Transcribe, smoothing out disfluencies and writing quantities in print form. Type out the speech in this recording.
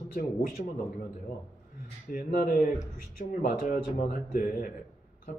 선택은 50점만 넘기면 돼요. 근데 옛날에 90점을 맞아야지만 할 때.